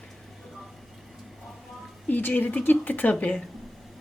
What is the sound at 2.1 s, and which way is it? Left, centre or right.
Speech, left.